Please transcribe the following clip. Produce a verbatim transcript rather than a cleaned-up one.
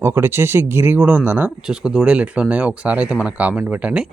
ఒకటి వచ్చేసి గిరి కూడా ఉందన్న. చూసుకో దూడేలు ఎట్లా ఉన్నాయో ఒకసారి అయితే మనకు కామెంట్ పెట్టండి.